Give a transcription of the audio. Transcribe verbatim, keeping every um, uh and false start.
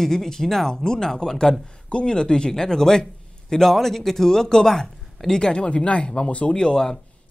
Cái vị trí nào, nút nào các bạn cần, cũng như là tùy chỉnh led rờ giê bê. Thì đó là những cái thứ cơ bản đi kèm trong bàn phím này và một số điều.